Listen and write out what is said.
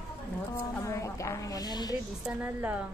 Oh my God. Among 100 isa na lang.